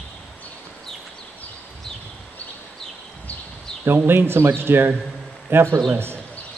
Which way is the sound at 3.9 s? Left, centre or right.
Right.